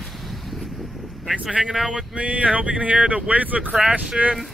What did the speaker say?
Thanks for hanging out with me. I hope you can hear the waves are crashing.